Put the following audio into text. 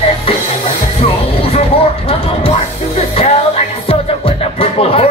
Soldier boy. I'ma walk through this hell like a soldier with a purple heart.